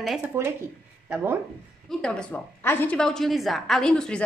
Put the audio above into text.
Nessa folha aqui, tá bom? Então, pessoal, a gente vai utilizar, além dos